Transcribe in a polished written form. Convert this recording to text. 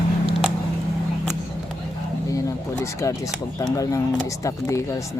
Ganyan lang po diskarte sa pagtanggal ng stock decals.